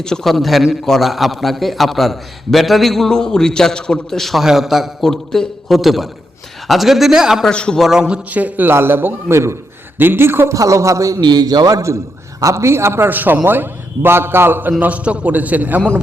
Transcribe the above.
কিছুক্ষণ ধ্যান করা আপনাকে আপনার ব্যাটারিগুলো রিচার্জ করতে সহায়তা করতে হতে পারে। আজকের দিনে আপনার শুভ রং হচ্ছে লাল এবং মেরুন। দিনটি খুব ভালোভাবে নিয়ে যাওয়ার জন্য আপনি আপনার সময় বা কাল নষ্ট করেছেন এমন।